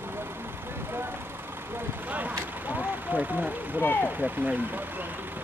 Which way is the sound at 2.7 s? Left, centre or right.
Right.